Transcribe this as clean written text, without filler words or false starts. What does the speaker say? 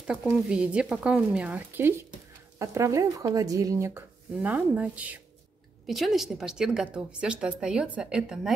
В таком виде, пока он мягкий, отправляю в холодильник на ночь. Печеночный паштет готов. Все, что остается, это